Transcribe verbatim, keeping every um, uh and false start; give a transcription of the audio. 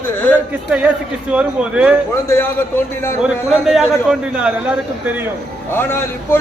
முதல் கிறிஸ்த இயேசு கிறிஸ்து வரும்போது குழந்தையாக தோன்றினார். ஒரு குழந்தையாக தோன்றினார், எல்லாருக்கும் தெரியும். ஆனால் இப்பொழுது.